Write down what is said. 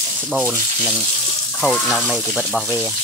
ស្បូននិងខូចនៅមេជីវិតរបស់វា។